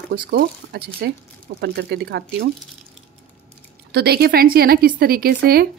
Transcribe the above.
आपको इसको अच्छे से ओपन करके दिखाती हूँ। तो देखिए फ्रेंड्स, ये ना किस तरीके से।